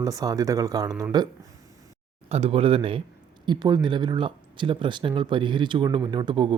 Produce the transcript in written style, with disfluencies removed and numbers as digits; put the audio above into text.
സാധ്യതകൾ കാണുന്നുണ്ട്. അതുപോലെ തന്നെ ഇപ്പോൾ നിലവിലുള്ള ചില പ്രശ്നങ്ങൾ പരിഹരിച്ചുകൊണ്ട് മുന്നോട്ട് പോകും.